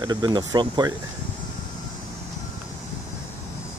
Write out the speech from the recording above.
Might have been the front part.